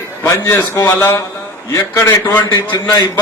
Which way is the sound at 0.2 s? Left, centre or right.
Left.